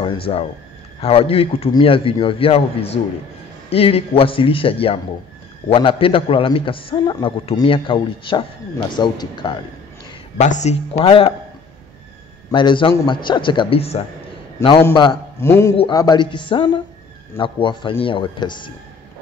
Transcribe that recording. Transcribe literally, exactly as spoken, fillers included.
Wenzao. Hawajui kutumia vinywa vyao vizuri ili kuwasilisha jambo. Wanapenda kulalamika sana na kutumia kauli chafu na sauti kali. Basi kwa haya maelezo yangu machache kabisa, naomba Mungu awabariki sana na kuwafanyia wepesi.